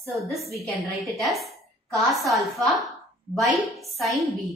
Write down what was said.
So this we can write it as cos alpha by sin beta.